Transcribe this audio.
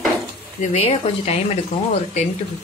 இது வேக கொஞ்சம் டைம் எடுக்கும், ஒரு 10 to